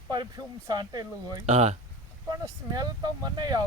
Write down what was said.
Perfume છાંટેલું હોય, પણ smell તો મને.